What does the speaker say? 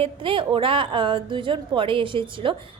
ক্ষেত্রে ওরা দুজন পরে এসেছিলো।